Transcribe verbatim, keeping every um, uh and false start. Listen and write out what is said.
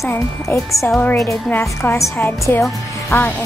And accelerated math class had to. Uh,